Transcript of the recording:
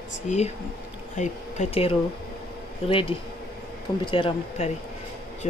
See my potato ready, pompiteeram pari.